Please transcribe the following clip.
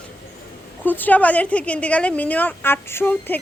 খুচরা বাজার থেকে কিনতে গেলে মিনিমাম 800 থেকে।